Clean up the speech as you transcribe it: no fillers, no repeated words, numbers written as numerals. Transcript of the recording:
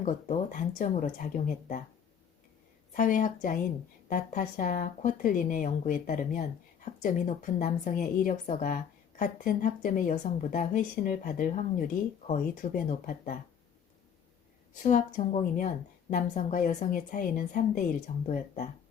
것도 단점으로 작용했다. 사회학자인 나타샤 코틀린의 연구에 따르면 학점이 높은 남성의 이력서가 같은 학점의 여성보다 회신을 받을 확률이 거의 2배 높았다. 수학 전공이면 남성과 여성의 차이는 3대1 정도였다.